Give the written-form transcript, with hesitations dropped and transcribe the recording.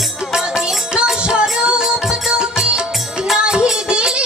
অচিন্ত স্বরূপ তুমি নাহি দিলে।